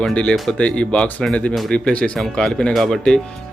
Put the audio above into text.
లేకపోతే ఈ బాక్సులు అనేది మేము రీప్లేస్ చేసాము, కాలిపోయినాయి కాబట్టి.